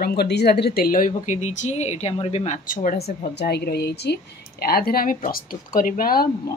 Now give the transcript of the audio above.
ଗରମ କରିଦେଇଛି, ତା ଦେହରେ ତେଲ ବି ପକାଇ ଦେଇଛି। ଏଇଠି ଆମର ଏବେ ମାଛ ବଢ଼ିଆ ସେ ଭଜା ହେଇକି ରହିଯାଇଛି। ୟା ଦେହରେ ଆମେ ପ୍ରସ୍ତୁତ କରିବା।